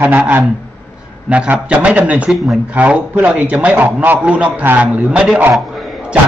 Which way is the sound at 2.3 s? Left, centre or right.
Centre.